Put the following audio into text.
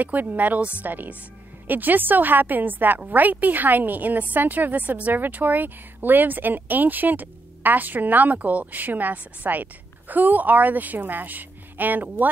Liquid metals studies. It just so happens that right behind me in the center of this observatory lives an ancient astronomical Chumash site. Who are the Chumash and what